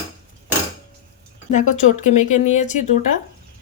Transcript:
দেখো চটকে মেখে নিয়েছি ডোটা।